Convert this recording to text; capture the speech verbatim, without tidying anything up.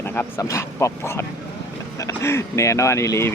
นะครับสำหรับป๊อปคอร์น แน่นอนอีหลี